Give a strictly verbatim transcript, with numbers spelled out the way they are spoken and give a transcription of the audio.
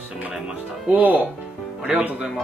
してもらいました。おお、ありがとうございます。